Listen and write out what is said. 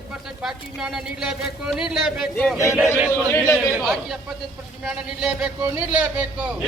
Percent ಬಾಕಿ ವಿಮೆಹಣ ನೀಡಲೇಬೇಕು, ನೀಡಲೇಬೇಕು. ಬಾಕಿ 75% ವಿಮೆಹಣ ನೀಡಲೇಬೇಕು, ನೀಡಲೇಬೇಕು.